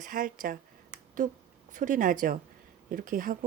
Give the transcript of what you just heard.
살짝 뚝 소리 나죠. 이렇게 하고.